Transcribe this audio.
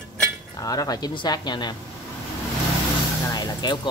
Đó, rất là chính xác nha anh em. Cái này là kéo.